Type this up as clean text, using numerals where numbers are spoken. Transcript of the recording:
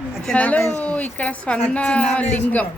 Hello, ఇక్కడ స్వర్ణ లింగం.